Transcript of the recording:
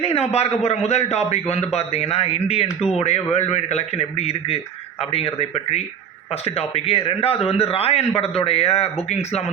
இன்றைக்கி நம்ம பார்க்க போகிற முதல் டாபிக் வந்து பார்த்தீங்கன்னா இந்தியன் 2 உடைய world wide collection எப்படி இருக்குது அப்படிங்கிறதை பற்றி ஃபஸ்ட்டு டாபிக். ரெண்டாவது வந்து ராயன் படத்துடைய புக்கிங்ஸ்லாம்.